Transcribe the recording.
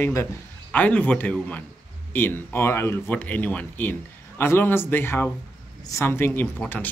That I will vote a woman in, or I will vote anyone in, as long as they have something important.